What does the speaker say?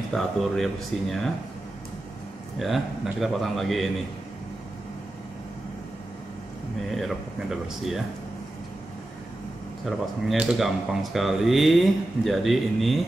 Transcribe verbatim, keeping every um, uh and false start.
Kita atur dia posisinya ya. Nah, kita pasang lagi ini. Ini earplugnya udah bersih ya. Cara pasangnya itu gampang sekali. Jadi ini.